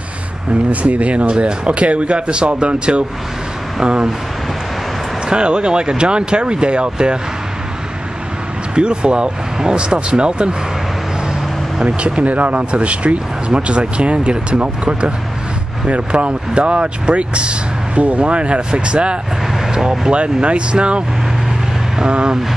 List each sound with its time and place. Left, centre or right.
0.7 s speech: right
5.3 s speech: right
8.7 s speech: right
11.8 s speech: right
19.7 s vehicle: centre
20.1 s speech: right